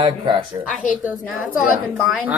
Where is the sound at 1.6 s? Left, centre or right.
Centre.